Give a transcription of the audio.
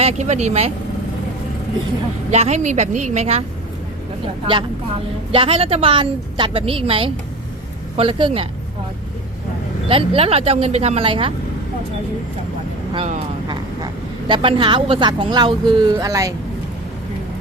แม่คิดว่าดีไหม อยากให้มีแบบนี้อีกไหมคะ อยากให้รัฐบาลจัดแบบนี้อีกไหม คนละครึ่งเนี่ย แล้วเราจะเอาเงินไปทำอะไรคะ ก็ใช้ชีวิตประจำวัน อ๋อค่ะค่ะ แต่ปัญหาอุปสรรคของเราคืออะไร